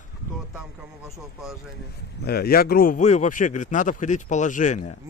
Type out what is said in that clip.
Кто там кому вошел в положение? Я говорю, вы вообще, говорит, надо входить в положение.